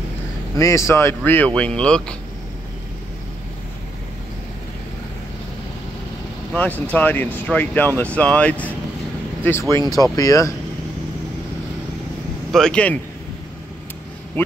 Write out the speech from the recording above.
Near side rear wing look. Nice and tidy and straight down the sides. This wing top here. But again, would